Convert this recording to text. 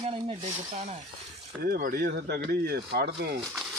ایہنے ڈگ پینا۔ ایہہ بڑی ایتھے تگڑی اے، پھڑ توں۔